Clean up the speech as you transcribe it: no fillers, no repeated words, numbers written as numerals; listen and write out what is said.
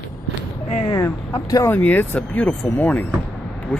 And I'm telling you, it's a beautiful morning.